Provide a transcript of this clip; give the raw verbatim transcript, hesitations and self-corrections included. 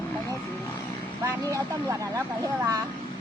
ไปได้สิบ้านนี้ไอ้ตำรวจอ่ะเราก็เรียกว่า